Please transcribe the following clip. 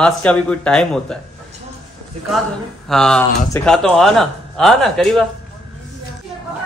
नमाज का भी कोई टाइम होता है। सिखा दो। हाँ सिखाता हूँ, आना आना करीबा।